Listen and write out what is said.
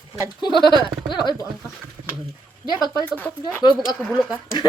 Pero ay buang ka. Jay, pagpalit og coke, Jay. Pero bug ako bulok ah.